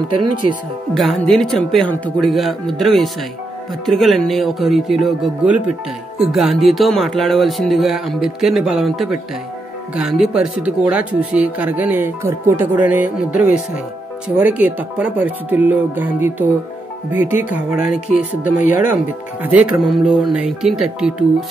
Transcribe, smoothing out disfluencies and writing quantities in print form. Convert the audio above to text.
ఒంటరిని చేశాయి. గాంధీని చంపే హంతకుడిగా ముద్ర వేశాయి. పత్రికలన్నీ ఒక రీతిలో గగ్గోలు పెట్టాయి. గాంధీతో మాట్లాడవలసిందిగా అంబేద్కర్ ని బలవంత పెట్టాయి. గాంధీ పరిస్థితి కూడా చూసి కరగని కర్కోటకుడనే ముద్ర వేశాయి. చివరికి తప్పని పరిస్థితుల్లో గాంధీతో భేటీ కావడానికి సిద్ధమయ్యాడు అంబేద్కర్. అదే క్రమంలో 1932.